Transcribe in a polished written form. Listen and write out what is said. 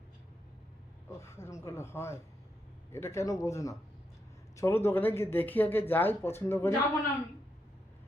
ওহ, এরকম করলে হয়? এটা কেন বোঝো না? চলো দোকানে গিয়ে দেখি, আগে যাই, পছন্দ করি। যাবো না আমি।